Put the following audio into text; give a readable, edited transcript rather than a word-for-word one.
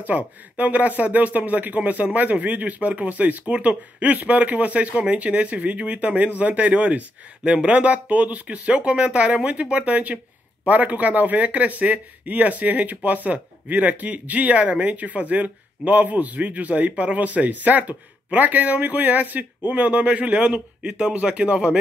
Pessoal, então graças a Deus estamos aqui começando mais um vídeo, espero que vocês curtam, espero que vocês comentem nesse vídeo e também nos anteriores. Lembrando a todos que seu comentário é muito importante para que o canal venha crescer e assim a gente possa vir aqui diariamente fazer novos vídeos aí para vocês, certo? Para quem não me conhece, o meu nome é Juliano e estamos aqui novamente.